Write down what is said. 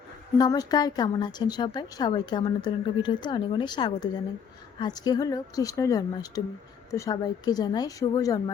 নমস্কার, কেমন আছেন সবাই? সবাইকে আমার নতুন একটা ভিডিওতে অনেক অনেক স্বাগত জানাই। আজকে হলো কৃষ্ণ জন্মাষ্টমী, তো সবাইকে জানাই শুভ জন্মাষ্টমী।